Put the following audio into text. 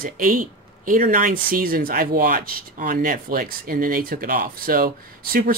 8 or 9 seasons I've watched on Netflix, and then they took it off. So Super.